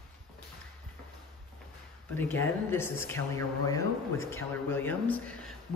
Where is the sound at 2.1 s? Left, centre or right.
Centre.